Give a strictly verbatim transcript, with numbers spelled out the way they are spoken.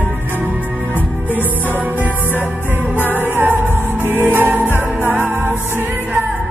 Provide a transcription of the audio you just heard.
Бессонница, ты моя, и это навсегда.